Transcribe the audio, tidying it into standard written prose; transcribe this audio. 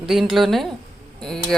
దీంట్లోనే.